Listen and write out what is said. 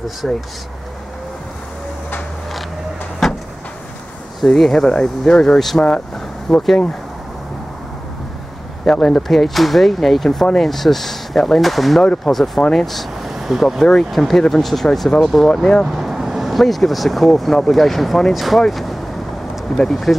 The seats. So there you have it, a very, very smart looking Outlander PHEV. Now you can finance this Outlander from no deposit finance. We've got very competitive interest rates available right now. Please give us a call for an obligation finance quote. You may be pleasant.